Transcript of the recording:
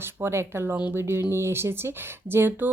পরে একটা long video নিয়ে এসেছি। যেহেতু।